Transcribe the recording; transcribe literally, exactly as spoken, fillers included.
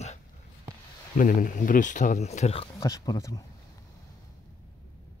Міне, міне, біреусі тағы да тірі қашып бара жатыр.